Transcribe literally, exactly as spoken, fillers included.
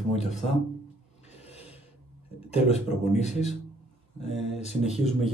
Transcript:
Και αυτά. Τέλος οι προπονήσεις. Ε, συνεχίζουμε.